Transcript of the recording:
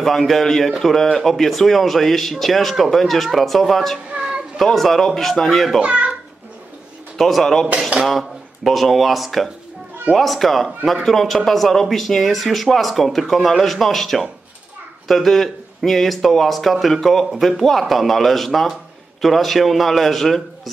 Ewangelie, które obiecują, że jeśli ciężko będziesz pracować, to zarobisz na niebo. To zarobisz na Bożą łaskę. Łaska, na którą trzeba zarobić, nie jest już łaską, tylko należnością. Wtedy nie jest to łaska, tylko wypłata należna, która się należy.